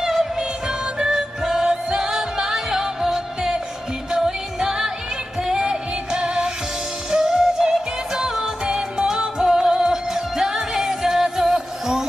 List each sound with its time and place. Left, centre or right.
0.0 s music: centre
0.4 s music: centre